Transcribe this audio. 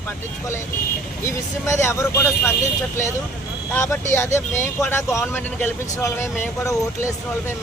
పట్టించుకోలేదు. ఈ విషయం మీద ఎవరు కూడా స్పందించట్లేదు. కాబట్టి అదే మేము కూడా గవర్నమెంట్ని గెలిపించిన వాళ్ళమే, మేము కూడా ఓట్లు వేసిన వాళ్ళమే.